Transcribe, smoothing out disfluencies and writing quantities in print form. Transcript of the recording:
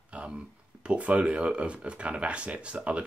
portfolio of kind of assets that other